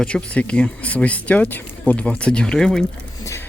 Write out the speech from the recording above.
Чупс, які свистять по 20 гривень.